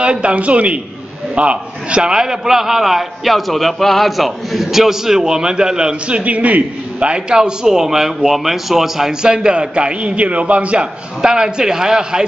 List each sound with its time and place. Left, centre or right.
0.0 s a man's voice: right
11.1 s a man's voice: centre